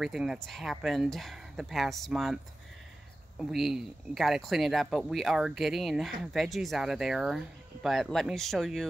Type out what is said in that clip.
Everything that's happened the past month, we got to clean it up, but we are getting veggies out of there. But let me show you.